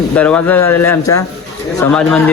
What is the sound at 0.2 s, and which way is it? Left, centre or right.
Speech, centre.